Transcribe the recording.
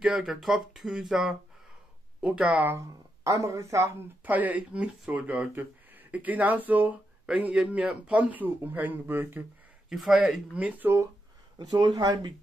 Oder Kopftücher oder andere Sachen feiere ich nicht so, Leute. Genauso, wenn ihr mir ein Poncho umhängen würdet, die feiere ich nicht so. Und so halt mit.